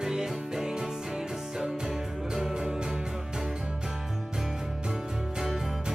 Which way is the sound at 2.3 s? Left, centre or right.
Centre.